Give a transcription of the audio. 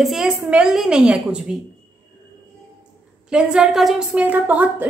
जैसे ये स्मेल ही नहीं है कुछ भी। क्लेंजर का जो स्मेल था बहुत।